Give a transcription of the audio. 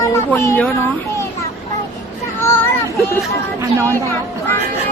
อ้คนเยอะเนาะ อ่ะนอนได้